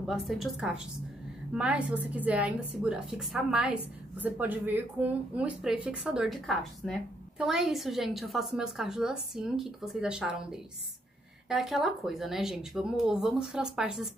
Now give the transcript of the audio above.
Bastante os cachos. Mas se você quiser ainda segurar, fixar mais, você pode vir com um spray fixador de cachos, né? Então é isso, gente. Eu faço meus cachos assim. O que que vocês acharam deles? É aquela coisa, né, gente? Vamos para as partes.